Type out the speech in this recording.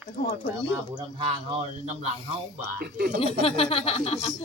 ฮอดพอดี มาผู้นำทางเฮานำหลังเฮาบาด.